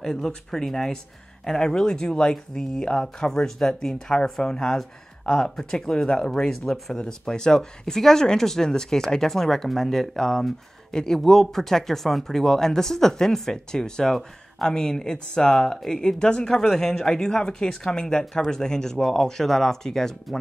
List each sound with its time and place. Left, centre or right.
0.0 s speech: centre